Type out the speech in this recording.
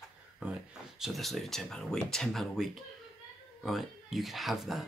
Right? So that's not even £10 a week. £10 a week, right? You can have that.